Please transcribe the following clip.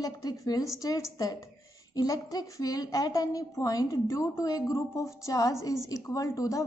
Electric field states that electric field at any point due to a group of charge is equal to the